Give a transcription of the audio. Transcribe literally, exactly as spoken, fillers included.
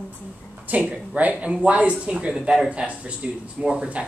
Tinker. Tinker, right? And why is Tinker the better test for students, more protective?